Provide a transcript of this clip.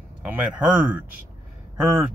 I'm at Herd's. Herd's.